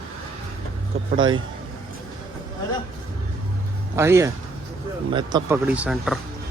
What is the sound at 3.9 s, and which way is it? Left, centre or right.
A man's voice, centre.